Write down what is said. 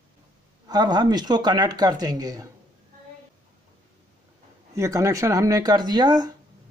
अब हम इसको कनेक्ट कर देंगे। ये कनेक्शन हमने कर दिया।